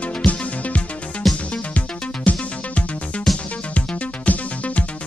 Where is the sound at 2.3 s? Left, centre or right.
Left.